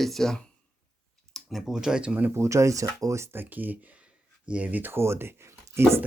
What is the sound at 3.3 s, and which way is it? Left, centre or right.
Speech, right.